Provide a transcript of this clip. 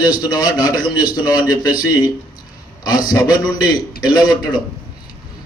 చేస్తున్నావా, నాటకం చేస్తున్నావా అని చెప్పేసి ఆ సభ నుండి ఎల్లగొట్టడం.